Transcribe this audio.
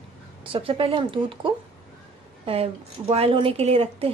सबसे पहले हम दूध को बॉयल होने के लिए रखते हैं।